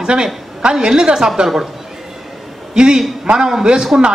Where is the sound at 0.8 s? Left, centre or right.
Right.